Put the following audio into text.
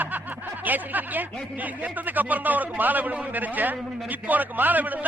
ஏன் சிரிக்கிறீங்க? நீ செத்ததுக்கு அப்புறம் தான் உனக்கு மாலை விழுமுன்னு நினைச்சேன். இப்போ உனக்கு மாலை விழுந்தா.